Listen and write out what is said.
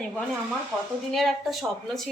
মানে আমার কতদিনের একটা স্বপ্ন ছিল।